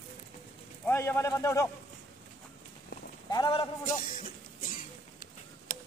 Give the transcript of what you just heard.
ओए ये वाले बंदे उठो, पहला वाला ग्रुप उठो।